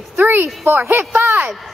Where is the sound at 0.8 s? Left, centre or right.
Right.